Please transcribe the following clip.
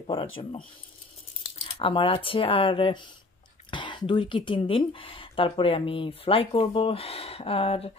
পরার জন্য। আমার আছে আর 2 কি 3 দিন, তারপরে আমি ফ্লাই করব। আর।